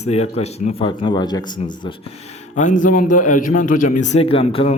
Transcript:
Size yaklaştığının farkına varacaksınızdır. Aynı zamanda Ercüment Hocam Instagram kanalına